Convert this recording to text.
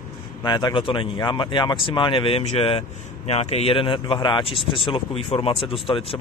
Ne, takhle to není. Já maximálně vím, že nějaký jeden, dva hráči z přesilovkové formace dostali třeba